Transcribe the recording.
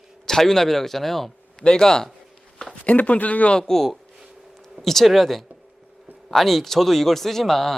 자유납이라고 했잖아요. 내가 핸드폰 두들겨갖고 이체를 해야 돼. 아니 저도 이걸 쓰지만.